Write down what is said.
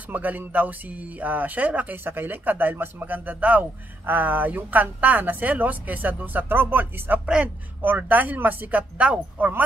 Magaling daw si Shaira kaysa kay Lenka dahil mas maganda daw yung kanta na Selos kaysa dun sa Trouble is a Friend, or dahil mas sikat daw or mas